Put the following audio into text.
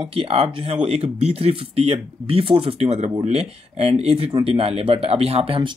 कि आप जो है वो एक B350 या B450 motherboard लें एंड A329 लें, बट अब यहाँ पे हम